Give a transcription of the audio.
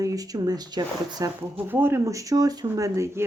Що ми ще про це поговоримо. Щось у мене є.